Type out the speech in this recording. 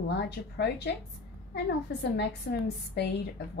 Larger projects and offers a maximum speed of